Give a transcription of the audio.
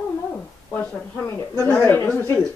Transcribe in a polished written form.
I don't know. What's I mean, Let me see it.